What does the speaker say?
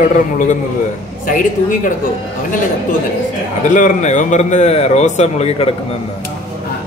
എവിടെ മുഴുകുന്നത്? സൈഡ് തൂങ്ങി കിടക്കോ, അവനല്ലേ ചത്തു. അതല്ല പറഞ്ഞ, ഇവൻ പറഞ്ഞ റോസ മുഴുകി കിടക്കുന്നെന്നാ.